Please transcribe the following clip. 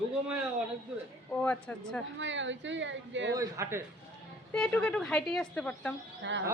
যোগমায়া অনেক দূরে। ও আচ্ছা আচ্ছা, ওই ঘাটে। তো এটুকু এটুকু হাইটেই আসতে পারতাম।